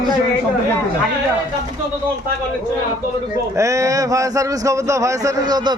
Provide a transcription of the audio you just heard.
এ fire service খবর দাও, fire service খবর দাও।